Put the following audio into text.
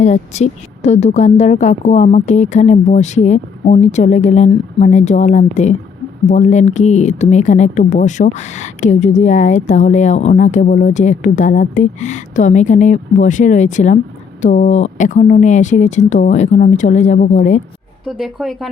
যাচ্ছি। তো দোকানদার কাকু আমাকে এখানে বসিয়ে উনি চলে গেলেন মানে জল আনতে। বললেন কি তুমি এখানে একটু বসো, কেউ যদি আয় তাহলে ওনাকে বলো যে একটু দাঁড়াতে। তো আমি এখানে বসে রয়েছিলাম। তো এখন উনি এসে গেছেন, তো এখন আমি চলে যাব ঘরে। তো দেখো এখানে।